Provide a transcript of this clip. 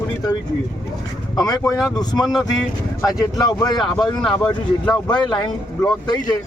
પૂરી થવી જોઈએ. અમે કોઈના દુશ્મન નથી. આ જેટલા ઊભા છે, આ બાજુ ને આ બાજુ જેટલા ઊભા છે, લાઈન બ્લોક થઈ છે.